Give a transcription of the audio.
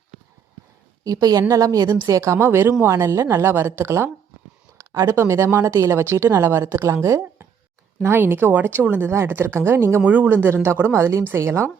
இப்போ எண்ணெய்லாம் எதுவும் சேர்க்காம வெறும் வாணலில் நல்லா வறுத்துக்கலாம். அடுப்பை மிதமான தீயில வச்சுக்கிட்டு நல்லா வறுத்துக்கலாங்க. நான் இன்றைக்கி உடச்சி உளுந்து தான் எடுத்திருக்கேங்க. நீங்கள் முழு உளுந்து இருந்தால் கூட அதுலேயும் செய்யலாம்.